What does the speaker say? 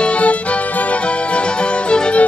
(no speech)